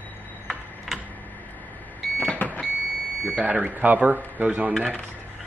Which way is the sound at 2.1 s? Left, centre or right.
Left.